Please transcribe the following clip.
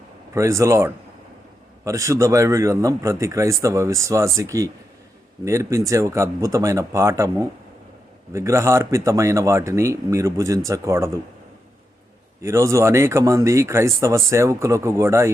Praise Lord. పరిశుద్ధ Bible గ్రంథం ప్రతి క్రైస్తవ విశ్వాసికి నేర్పించే ఒక అద్భుతమైన పాఠము, విగ్రహార్పితమైన వాటిని మీరు భుజించకూడదు. ఈరోజు అనేక మంది క్రైస్తవ సేవకులకు కూడా.